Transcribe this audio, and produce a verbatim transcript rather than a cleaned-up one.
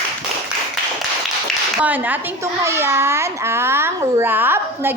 On, ating tunghayan ang rap na.